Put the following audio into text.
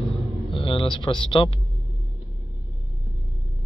And let's press stop.